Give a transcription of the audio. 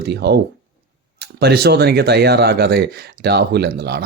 പരിശോധനയ്ക്ക് തയ്യാറാകാതെ രാഹുൽ എന്നുള്ളതാണ്.